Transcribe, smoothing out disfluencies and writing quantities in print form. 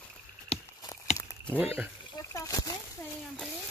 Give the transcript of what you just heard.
What? Worked out the pink thing. I'm getting.